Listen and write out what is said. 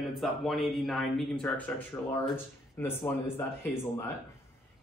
It's that 189 medium through extra, extra large, and this one is that hazelnut.